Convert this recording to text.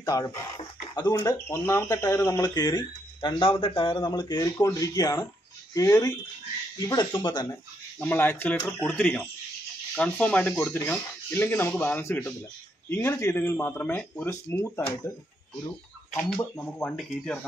താഴെ പോകും. അതുകൊണ്ട് ഒന്നാമത്തെ ടയർ നമ്മൾ കയറി, രണ്ടാമത്തെ ടയർ നമ്മൾ കയറിക്കൊണ്ടിരിക്കുകയാണ്. കയറി ഇവിടെ എത്തുമ്പോൾ തന്നെ നമ്മൾ ആക്സിലേറ്റർ കൊടുത്തിരിക്കണം, കൺഫേം ആയിട്ടും കൊടുത്തിരിക്കണം. ഇല്ലെങ്കിൽ നമുക്ക് ബാലൻസ് കിട്ടത്തില്ല. ഇങ്ങനെ ചെയ്തെങ്കിൽ മാത്രമേ ഒരു സ്മൂത്തായിട്ട് ഒരു ഹമ്പ് നമുക്ക് വണ്ടി കയറ്റി ഇറക്കാൻ.